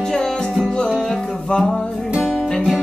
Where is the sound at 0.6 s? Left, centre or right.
Centre.